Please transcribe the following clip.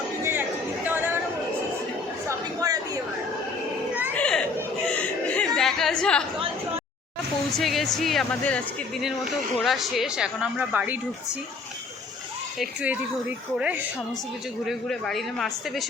Shopping করাবি এবার। দেখা যাক। পৌঁছে গেছি, আমাদের আজকের দিনের মতো ঘোরা শেষ। এখন আমরা বাড়ি ঢুকছি। একটু এদিক ওদিক করে সমস্ত কিছু ঘুরে ঘুরে বাড়ি আসতে বেশি।